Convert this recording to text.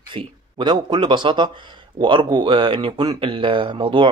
فيه. وده بكل بساطة، وأرجو أن يكون الموضوع.